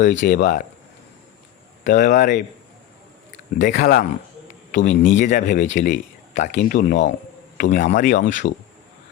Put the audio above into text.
হয়েছে এবার। তো এবারে দেখালাম তুমি নিজে যা ভেবেছিলে তা কিন্তু নও, তুমি আমারই অংশ।